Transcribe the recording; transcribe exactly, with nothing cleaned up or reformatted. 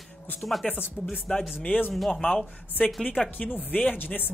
Costuma ter essas publicidades mesmo, normal. Você clica aqui no verde, nesse